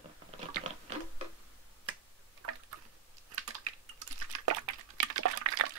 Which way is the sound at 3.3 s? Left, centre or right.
Right.